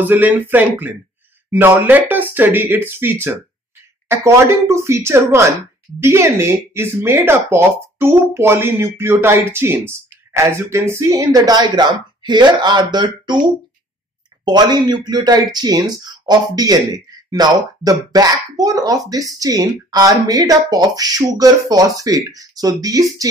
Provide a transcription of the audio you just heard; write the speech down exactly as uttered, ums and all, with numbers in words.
Rosalind Franklin. Now let us study its feature. According to feature one, D N A is made up of two polynucleotide chains. As you can see in the diagram, here are the two polynucleotide chains of D N A. Now, the backbone of this chain are made up of sugar phosphate. So these chains